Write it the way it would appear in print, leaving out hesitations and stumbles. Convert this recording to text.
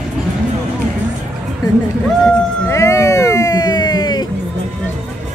Hey!